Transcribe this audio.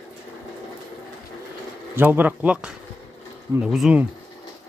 Жалбырак кулак, мындай узун.